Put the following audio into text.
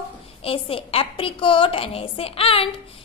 ए से apricot and ए से एंट।